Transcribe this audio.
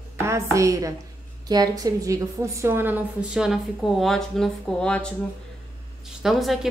Caseira. Quero que você me diga, funciona, não funciona, ficou ótimo, não ficou ótimo. Estamos aqui.